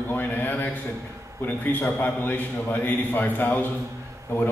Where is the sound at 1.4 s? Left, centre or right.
Left.